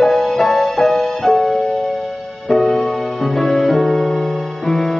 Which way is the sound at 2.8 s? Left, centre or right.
Left.